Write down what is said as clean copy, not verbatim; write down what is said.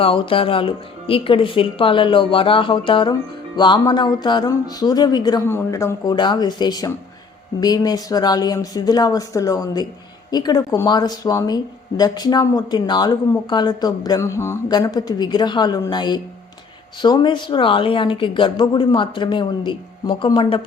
అవతారాలు. ఇక్కడి శిల్పాలలో వరాహ అవతారం, వామన అవతారం, సూర్య విగ్రహం ఉండడం కూడా విశేషం. భీమేశ్వరాలయం శిథిలావస్థలో ఉంది. ఇక్కడ కుమారస్వామి, దక్షిణామూర్తి నాలుగు ముఖాలతో బ్రహ్మ, గణపతి విగ్రహాలున్నాయి. సోమేశ్వర ఆలయానికి గర్భగుడి మాత్రమే ఉంది. ముఖమండపం.